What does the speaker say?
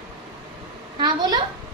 हाँ बोलो।